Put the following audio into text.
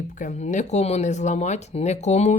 Нікому не зламать, нікому.